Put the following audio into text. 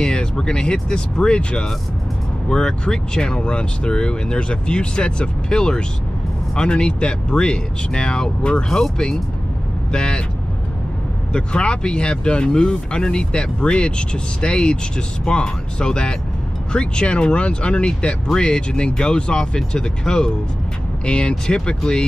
Is we're gonna hit this bridge up where a creek channel runs through, and there's a few sets of pillars underneath that bridge. Now, we're hoping that the crappie have done moved underneath that bridge to stage to spawn, so that creek channel runs underneath that bridge and then goes off into the cove, and typically